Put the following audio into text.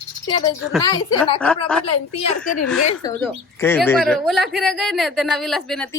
ત્યારે જો નાઈ છે ને કપડા બદલાઈને તૈયાર કરીને ગઈ છું જો. કઈ બે એકવાર ઓલા ઘરે ગઈ ને તેના વિલાસબેને.